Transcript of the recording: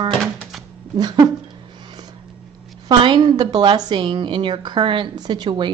Find the blessing in your current situation.